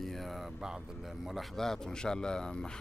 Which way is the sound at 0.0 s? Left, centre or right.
Centre.